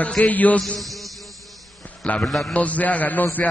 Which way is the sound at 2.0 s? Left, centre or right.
Left.